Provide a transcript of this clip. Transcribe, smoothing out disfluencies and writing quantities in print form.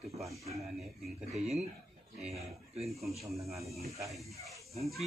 Tupan tuna ne ding ka dei in, tuin kum 15 na hung ta in. Hung pi.